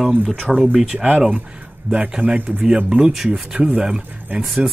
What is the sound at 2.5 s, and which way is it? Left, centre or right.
Speech, centre.